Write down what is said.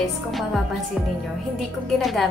Kung mapapansin ninyo, hindi ko ginagamit.